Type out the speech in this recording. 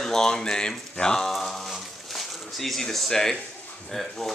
Long name. Yeah. It's easy to say. It will.